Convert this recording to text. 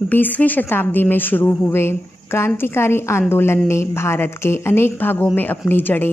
20वीं शताब्दी में शुरू हुए क्रांतिकारी आंदोलन ने भारत के अनेक भागों में अपनी जड़ें।